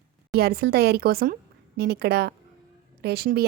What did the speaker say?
ఈ అరిసెల తయారీ కోసం నేను ఇక్కడ రేషన్ బియ్యం.